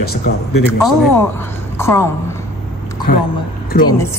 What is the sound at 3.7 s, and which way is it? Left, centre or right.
Speech, left.